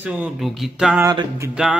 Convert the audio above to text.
Do guitar,